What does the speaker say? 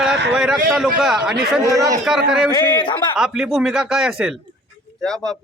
वैराग तालुका आणि संतराज कारखान्याविषयी आपली भूमिका काय असेल? त्या बाबतीत.